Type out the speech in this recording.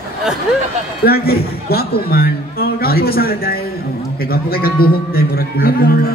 Lagi. Gwapo man. Oh, gwapo dito sa man. Kaday. Oh, okay, gwapo kay kag buhok day murag bula-bula.